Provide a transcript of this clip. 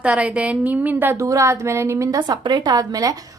ತರ ಇದೆ. ನಿಮ್ಮಿಂದ ದೂರ ಆದ್ಮೇಲೆ, ನಿಮ್ಮಿಂದ ಸಪರೇಟ್ ಆದ್ಮೇಲೆ.